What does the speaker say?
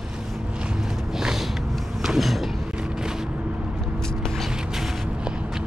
(no speech)